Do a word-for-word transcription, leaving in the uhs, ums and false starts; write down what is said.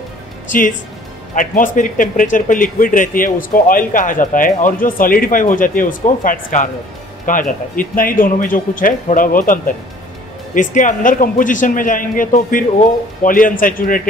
चीज़ atmospheric temperature पर liquid रहती है उसको ऑयल कहा जाता है और जो सॉलिडिफाई हो जाती है उसको फैट्स कहा कहा जाता है। इतना ही दोनों में जो कुछ है थोड़ा बहुत अंतर है। इसके अंदर कंपोजिशन में जाएंगे तो फिर वो पॉली अनसैचुरेटेड।